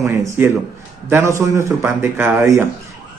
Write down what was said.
En el cielo. Danos hoy nuestro pan de cada día.